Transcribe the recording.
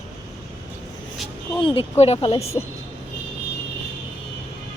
কোন দিক করে ফেলাইছে।